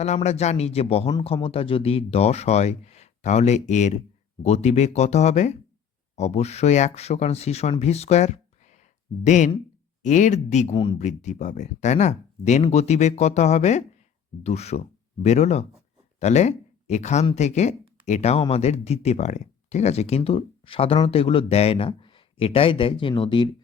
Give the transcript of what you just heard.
তাহলে আমরা জানি যে বহন ক্ষমতা যদি 10 হয়, তাহলে এর গতিবেগ কত হবে? অবশ্যই 100, কারণ সি সমান ভি স্কোয়ার। দেন এর দ্বিগুণ বৃদ্ধি পাবে, তাই না? দেন গতিবেগ কত হবে? 200। বেরোলো। তাহলে এখান থেকে এটাও আমাদের দিতে পারে, ঠিক আছে? কিন্তু সাধারণত এগুলো দেয় না, এটাই দেয় যে নদীর।